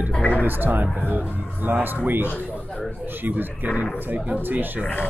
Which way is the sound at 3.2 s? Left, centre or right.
Right.